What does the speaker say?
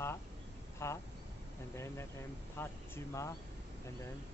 Part, and then left hand Pachima, and then.